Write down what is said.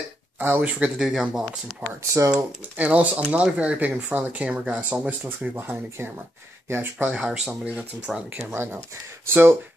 I always forget to do the unboxing part. So, and also, I'm not a very big in front of the camera guy, so all my stuff's going to be behind the camera. Yeah, I should probably hire somebody that's in front of the camera, I know. So,